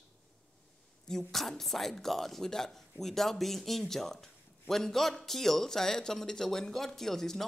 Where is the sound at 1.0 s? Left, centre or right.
Centre.